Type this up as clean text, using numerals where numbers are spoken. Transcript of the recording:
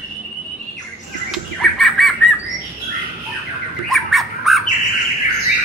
(no speech)